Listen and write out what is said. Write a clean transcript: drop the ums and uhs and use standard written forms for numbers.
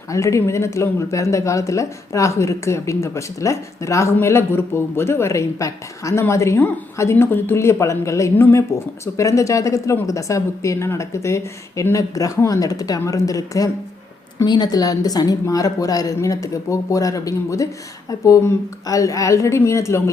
Already மிதுனத்தில் உங்களுக்கு பிறந்த காலத்தில் ராகு இருக்குது அப்படிங்கிற பட்சத்தில் இந்த ராகு மேலே குரு போகும்போது வர்ற இம்பேக்ட் அந்த மாதிரியும் அது இன்னும் கொஞ்சம் துல்லிய பலன்களில் இன்னுமே போகும். ஸோ பிறந்த ஜாதகத்தில் உங்களுக்கு தசாபுக்தி என்ன நடக்குது, என்ன கிரகம் அந்த இடத்துட்டு அமர்ந்திருக்கு, மீனத்தில் வந்து சனி மாற போகிறாரு, மீனத்துக்கு போக போகிறாரு அப்படிங்கும்போது இப்போது ஆல்ரெடி மீனத்தில் உங்களுக்கு.